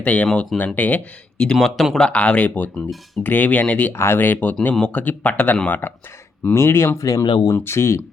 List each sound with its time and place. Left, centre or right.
0.0 s speech: left
1.5 s speech: centre
2.0 s speech: centre
3.9 s speech: left
6.5 s speech: left
7.0 s speech: left
7.5 s speech: left